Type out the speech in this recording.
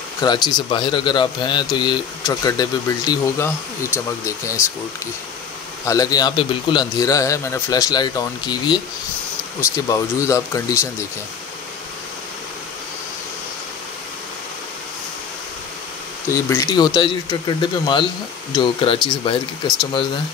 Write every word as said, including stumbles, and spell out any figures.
कराची से बाहर अगर आप हैं तो ये ट्रक अड्डे पे बिल्टी होगा। ये चमक देखें इस कोट की, हालांकि यहाँ पे बिल्कुल अंधेरा है, मैंने flash light on की हुई है, उसके बावजूद आप कंडीशन देखें। तो ये बिल्टी होता है जी ट्रक अड्डे पे माल, जो कराची से बाहर के कस्टमर्स हैं।